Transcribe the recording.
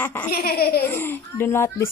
Do not.